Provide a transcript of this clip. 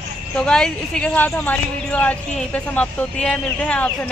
तो गाइज इसी के साथ हमारी वीडियो आज की यहीं पे समाप्त होती है। मिलते हैं आपसे।